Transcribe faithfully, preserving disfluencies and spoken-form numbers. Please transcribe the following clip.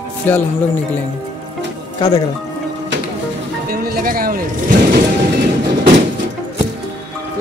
फिलहाल हम लोग निकलेंगे। क्या देख रहा?